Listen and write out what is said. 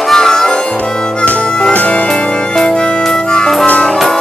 (no speech)